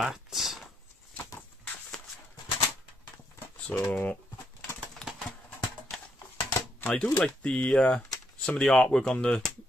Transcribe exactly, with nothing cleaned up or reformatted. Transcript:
So I do like the uh, some of the artwork on the